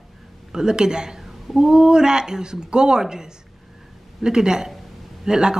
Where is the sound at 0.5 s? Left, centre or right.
Centre.